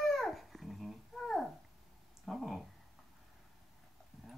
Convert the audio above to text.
Mm-hmm. Oh. Yeah.